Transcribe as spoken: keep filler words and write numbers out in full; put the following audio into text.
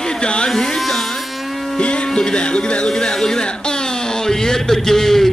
He ain't done. He ain't done. He ain't, look at that, look at that, look at that, look at that. Oh, he hit the gate.